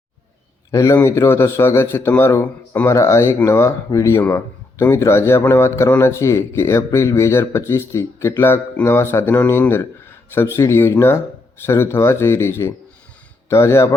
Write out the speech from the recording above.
Hello મિત્રો, તો સ્વાગત છે તમારું અમારા આ એક નવા વિડીયોમાં. તો મિત્રો, આજે આપણે વાત કરવાના છીએ કે એપ્રિલ 2025થી કેટલાક નવા સાધનોની અંદર સબસિડી યોજના શરૂ થવા જઈ રહી છે. તો આજે આપણે